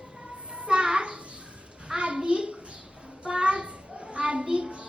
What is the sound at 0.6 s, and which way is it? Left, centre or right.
Speech, right.